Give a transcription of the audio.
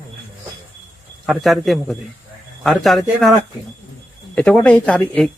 අර චරිතය මොකද වෙන්නේ? අර චරිතය නරක වෙනවා. එතකොට ඒ